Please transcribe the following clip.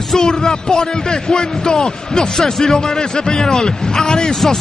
Zurda pone el descuento. No sé si lo merece Peñarol. Arezo.